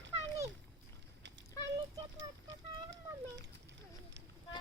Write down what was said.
पाणी. पाण्याचे.